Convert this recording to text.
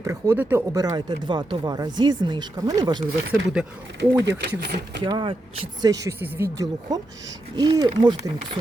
Приходите, обираєте два товари зі знижками. Неважливо, це буде одяг, чи взуття, чи це щось із відділу Home. І можете міксувати.